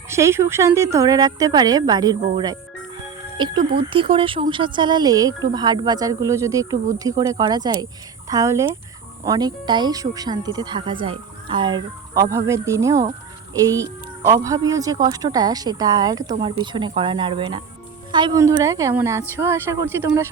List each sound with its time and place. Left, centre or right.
0.1 s speech: centre